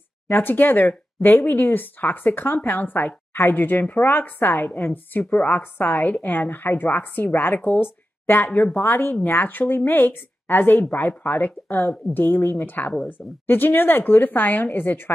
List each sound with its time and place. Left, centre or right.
0.3 s speech: left